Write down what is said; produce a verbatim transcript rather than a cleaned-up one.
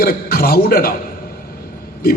ക്രൗഡഡാണ്.